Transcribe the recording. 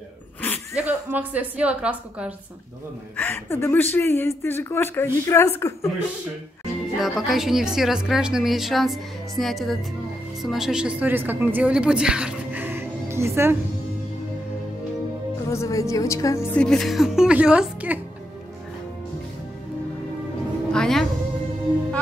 Я, Макс, я съела краску, кажется. Да ладно, я Надо мышей есть, ты же кошка, а не краску. Мыши. Да, пока еще не все раскрашены, у меня есть шанс снять этот сумасшедший сторис, как мы делали боди-арт. Киса. Розовая девочка сыпет блески. Аня?